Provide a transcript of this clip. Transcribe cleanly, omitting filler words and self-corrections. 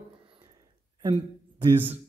And this